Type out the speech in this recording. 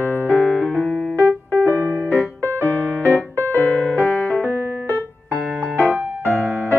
(no speech)